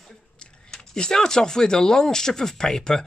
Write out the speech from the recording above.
You start off with a long strip of paper.